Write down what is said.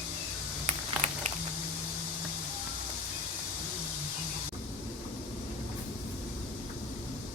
(no speech)